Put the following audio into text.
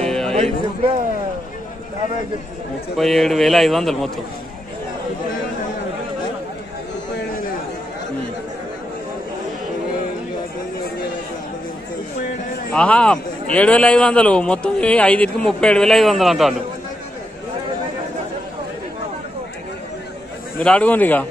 ఐదు 37,500 మొత్తం. ఆహా, 7,500 మొత్తం. ఐదుకి 37,500 అంటాడు. మీరు అడుగుంది ఇక.